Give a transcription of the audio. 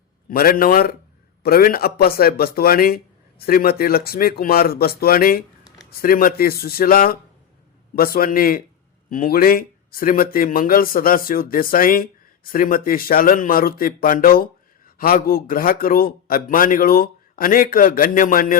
ಮರಣ್ಣವರ್, ಪ್ರವೀಣ್ ಅಪ್ಪಾಸಾಹೇಬ್ ಬಸ್ತವಾಣಿ, ಶ್ರೀಮತಿ ಲಕ್ಷ್ಮೀ ಕುಮಾರ್ ಬಸ್ತವಾಣಿ, ಶ್ರೀಮತಿ ಸುಶೀಲಾ ಬಸವಣ್ಣಿ ಮುಗುಳಿ, ಶ್ರೀಮತಿ ಮಂಗಲ್ ಸದಾಶಿವ್ ದೇಸಾಯಿ, ಶ್ರೀಮತಿ ಶಾಲನ್ ಮಾರುತಿ ಪಾಂಡವ್ ಹಾಗೂ ಗ್ರಾಹಕರು, ಅಭಿಮಾನಿಗಳು, ಅನೇಕ ಗಣ್ಯಮಾನ್ಯರು.